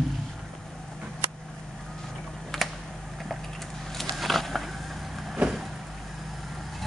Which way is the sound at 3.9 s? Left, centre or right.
Centre.